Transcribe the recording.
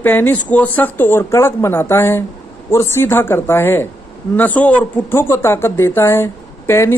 Penis को सख्त और कड़क बनाता है और सीधा करता है। नसों और पुट्ठों को ताकत देता है। पेनिस।